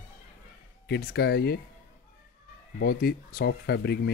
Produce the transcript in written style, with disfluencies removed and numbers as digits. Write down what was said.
Kids का है ये, बहुत ही सॉफ्ट फैब्रिक में।